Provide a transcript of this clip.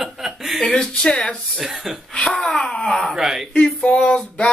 In his chest. Ha! Right. He falls back.